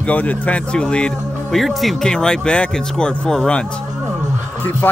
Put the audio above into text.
Go to 10-2 lead, but your team came right back and scored 4 runs. Keep